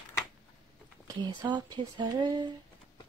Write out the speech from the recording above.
이렇게 해서 필사를.